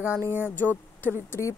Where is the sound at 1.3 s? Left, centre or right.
Left.